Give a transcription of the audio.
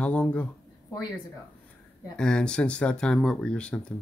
How long ago? 4 years ago. Yeah. And since that time, what were your symptoms?